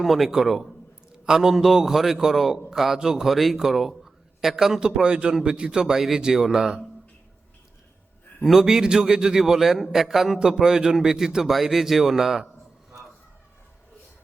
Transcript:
মনে করো, আনন্দ ঘরে করো, কাজও ঘরেই করো, একান্ত প্রয়োজন ব্যতীত বাইরে যেও না। নবীর যুগে যদি বলেন একান্ত প্রয়োজন ব্যতীত বাইরে যেও না।